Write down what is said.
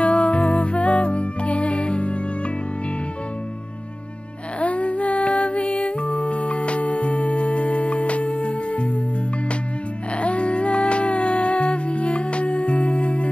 Over again. I love you. I love you.